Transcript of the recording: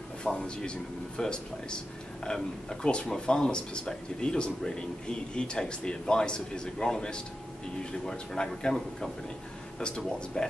of farmers using them in the first place. Of course, from a farmer's perspective, he doesn't really, he takes the advice of his agronomist, who usually works for an agrochemical company, as to what's best.